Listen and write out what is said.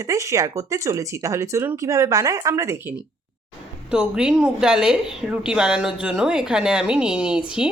সাথে শেয়ার করতে চলেছি। তাহলে চলুন কিভাবে বানায় আমরা দেখে নিই। তো গ্রিন মুগ ডালের রুটি বানানোর জন্য এখানে আমি নিয়ে নিয়েছি।